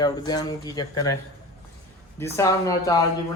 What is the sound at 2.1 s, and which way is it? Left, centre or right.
Speech, centre.